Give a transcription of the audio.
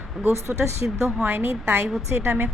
গোস্তটা সিদ্ধ হয়নি, তাই হচ্ছে এটা আমি।